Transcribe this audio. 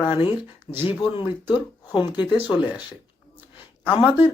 প্রাণীর জীবন মৃত্যুর হুমকিতে চলে আসে। আমাদের।